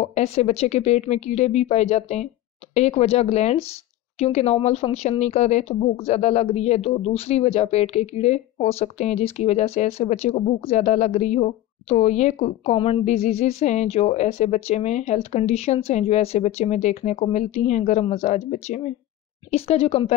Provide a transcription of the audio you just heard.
ऐसे बच्चे के पेट में कीड़े भी पाए जाते हैं। तो एक वजह ग्लैंड्स, क्योंकि नॉर्मल फंक्शन नहीं कर रहे तो भूख ज़्यादा लग रही है, तो दूसरी वजह पेट के कीड़े हो सकते हैं जिसकी वजह से ऐसे बच्चे को भूख ज़्यादा लग रही हो। तो ये कॉमन डिजीज़ हैं जो ऐसे बच्चे में, हेल्थ कंडीशंस हैं जो ऐसे बच्चे में देखने को मिलती हैं गर्म मिजाज बच्चे में। इसका जो।